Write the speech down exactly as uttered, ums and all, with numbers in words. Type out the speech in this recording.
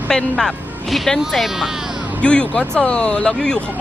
เป็นแบบ hidden gem อะอยู่ๆก็เจอ แล้วอยู่ๆเขา